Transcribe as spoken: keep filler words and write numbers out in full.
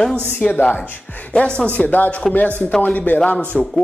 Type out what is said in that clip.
Ansiedade. Essa ansiedade começa então a liberar no seu corpo